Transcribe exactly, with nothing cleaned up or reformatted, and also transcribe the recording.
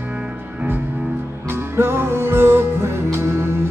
Don't open.